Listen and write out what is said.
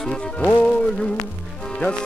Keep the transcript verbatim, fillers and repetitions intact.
Судьбою я.